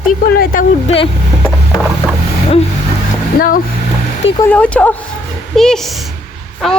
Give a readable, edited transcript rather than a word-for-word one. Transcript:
কি করলো, এটা উঠবে। নাও, কি করলো, ওঠো। ইস।